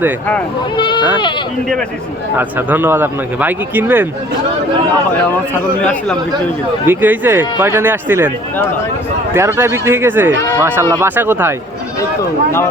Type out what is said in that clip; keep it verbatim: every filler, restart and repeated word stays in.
হ্যাঁ। হ্যাঁ। তিনটে বেচেছি। আচ্ছা, ধন্যবাদ আপনাকে। ভাই কি কিনবেন? আমার ছাগল নিয়ে আসছিলাম, বিক্রি হয়ে গেছে। বিক্রি হয়েছে? কয়টা নিয়ে আসছিলেন? তেরোটায় বিক্রি হয়ে গেছে, মাশাল্লাহ। বাসা কোথায়? এই তো।